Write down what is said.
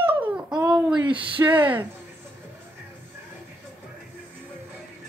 Holy shit.